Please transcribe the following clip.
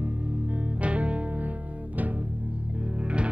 (no speech)